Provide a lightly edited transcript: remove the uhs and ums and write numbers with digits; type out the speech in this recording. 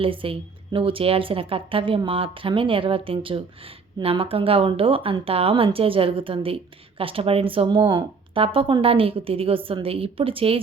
వదిలేసేయి. నువ్వు చేయాల్సిన కర్తవ్యం మాత్రమే నిర్వర్తించు. నమ్మకంగా ఉండు, అంతా మంచే జరుగుతుంది. కష్టపడిన సొమ్ము తప్పకుండా నీకు తిరిగి వస్తుంది. ఇప్పుడు చేయి.